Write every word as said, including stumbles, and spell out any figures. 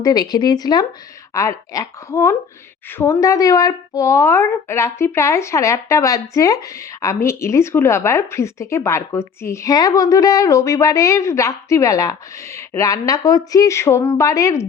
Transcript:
রেখে দিয়েছিলাম। আর এখন সন্ধ্যা দেওয়ার পর রাত্রি প্রায় সাড়ে আটটা বাজছে, আমি ইলিশগুলো আবার ফ্রিজ থেকে বার করছি। হ্যাঁ বন্ধুরা, রবিবারের রাত্রিবেলা রান্না করছি, সোমবারের।